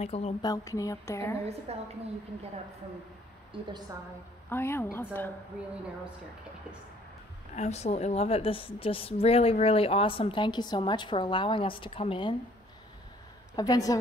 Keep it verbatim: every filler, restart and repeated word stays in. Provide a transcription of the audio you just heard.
Like a little balcony up there. And there is a balcony you can get up from either side. Oh yeah, love that. It's a really narrow staircase. Absolutely love it. This is just really, really awesome. Thank you so much for allowing us to come in. I've been so